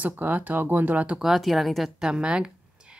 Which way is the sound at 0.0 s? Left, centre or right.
Right.